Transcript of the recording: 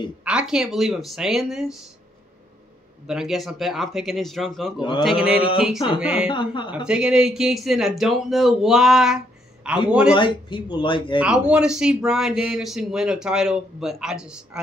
I can't believe I'm saying this, but I guess I'm picking his drunk uncle. I'm taking Eddie Kingston, man. I'm taking Eddie Kingston. I don't know why. People like Eddie. I want to see Bryan Danielson win a title, but I